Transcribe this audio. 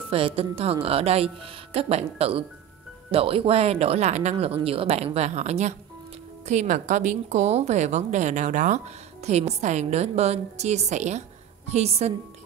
Về tinh thần ở đây, các bạn tự đổi qua đổi lại năng lượng giữa bạn và họ nha. Khi mà có biến cố về vấn đề nào đó thì sẵn sàng đến bên chia sẻ, hy sinh.